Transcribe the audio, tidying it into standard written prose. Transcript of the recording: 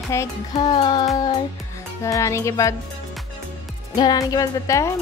है घर। घर आने के बाद पता है।